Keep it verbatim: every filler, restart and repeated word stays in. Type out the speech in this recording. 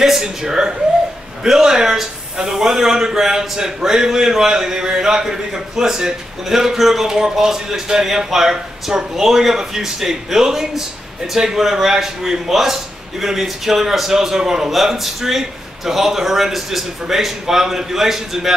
Kissinger, Bill Ayers, and the Weather Underground said bravely and rightly that we are not going to be complicit in the hypocritical moral policies of the expanding empire, so we're blowing up a few state buildings and taking whatever action we must, even if it means killing ourselves over on eleventh Street, to halt the horrendous disinformation, vile manipulations, and mass